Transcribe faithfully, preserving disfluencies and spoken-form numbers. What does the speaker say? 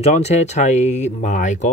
裝車砌埋嗰。